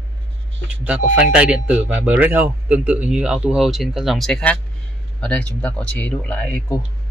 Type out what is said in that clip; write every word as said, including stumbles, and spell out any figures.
Chúng ta có phanh tay điện tử và brake hold tương tự như auto hold trên các dòng xe khác. Ở đây chúng ta có chế độ lái Eco.